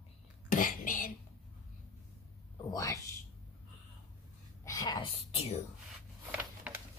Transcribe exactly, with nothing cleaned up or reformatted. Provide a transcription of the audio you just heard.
Batman wash has to.